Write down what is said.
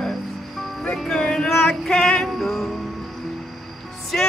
Flickering like candles.